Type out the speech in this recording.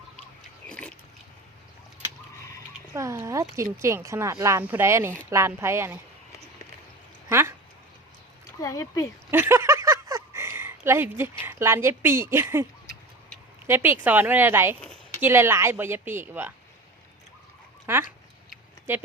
ป๊าด กินเก่งขนาด หลานผู้ใดอันนี้ หลานไผอันนี้ ฮะ หลานยายปีก หลานยายปีก ยายปีกสอนไว้แนวใด กินหลายๆ บ่ยายปีกบ่ ฮะ